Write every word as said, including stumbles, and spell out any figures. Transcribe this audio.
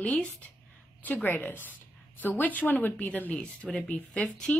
Least to greatest. So which one would be the least? Would it be fifteen?